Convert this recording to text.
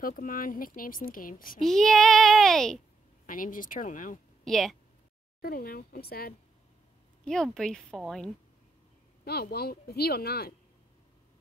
Pokemon nicknames in the game. So. Yay! My name's just Turtle now. Yeah. Turtle now. I'm sad. You'll be fine. No, I won't. With you, I'm not.